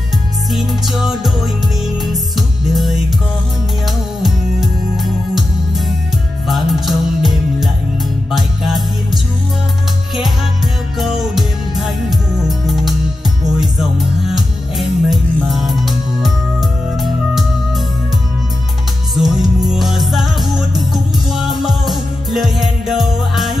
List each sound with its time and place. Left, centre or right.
0.5 s music: centre
4.2 s music: centre
6.4 s music: centre
11.0 s music: centre
19.1 s music: centre